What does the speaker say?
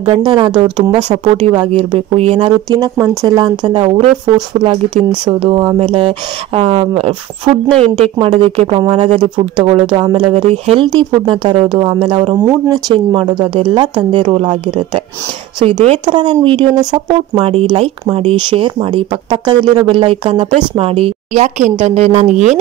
ಗಂಡನಾದವ್ರು ತುಂಬ ಸಪೋರ್ಟಿವ್ ಆಗಿರಬೇಕು. ಏನಾದ್ರು ತಿನ್ನಕ್ಕೆ ಮನಸ್ಸಿಲ್ಲ ಅಂತಂದರೆ ಅವರೇ ಫೋರ್ಸ್ಫುಲ್ ಆಗಿ ತಿನ್ನಿಸೋದು, ಆಮೇಲೆ ಫುಡ್ನ ಇಂಟೇಕ್ ಮಾಡೋದಕ್ಕೆ ಪ್ರಮಾಣದಲ್ಲಿ ಫುಡ್ ತಗೊಳ್ಳೋದು, ಆಮೇಲೆ ವೆರಿ ಹೆಲ್ದಿ ಫುಡ್ನ ತರೋದು, ಆಮೇಲೆ ಅವರ ಮೂಡ್ನ ಚೇಂಜ್ ಮಾಡೋದು, ಅದೆಲ್ಲ ತಂದೆ ರೋಲ್ ಆಗಿರುತ್ತೆ. ಸೊ ಇದೇ ಥರ ನನ್ನ ವೀಡಿಯೋನ ಸಪೋರ್ಟ್ ಮಾಡಿ, ಲೈಕ್ ಮಾಡಿ, ಶೇರ್ ಮಾಡಿ, ಪಕ್ಕದಲ್ಲಿರೋ ಬೆಲ್ ಐಕಾನ್ನ ಪ್ರೆಸ್ ಮಾಡಿ. ಯಾಕೆ ಅಂತಂದರೆ ನಾನು ಏನೇ